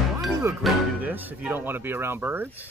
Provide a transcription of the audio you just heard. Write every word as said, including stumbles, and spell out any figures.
Why do you agree to do this if you don't want to be around birds?